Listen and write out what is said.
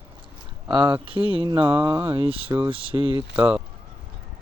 আখি নয় সুশীতল।